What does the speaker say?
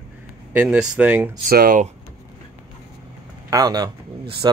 in this thing. So I don't know. Set